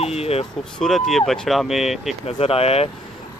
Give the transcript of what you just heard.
खूबसूरत ये बछड़ा हमें एक नज़र आया है।